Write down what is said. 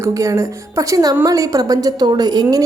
ാണ്. പക്ഷെ നമ്മൾ ഈ പ്രപഞ്ചത്തോട് എങ്ങനെ